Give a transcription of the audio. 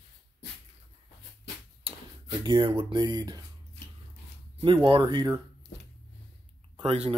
Again, would need new water heater. Crazy.